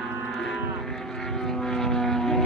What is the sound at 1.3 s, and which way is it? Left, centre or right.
Vehicle, centre.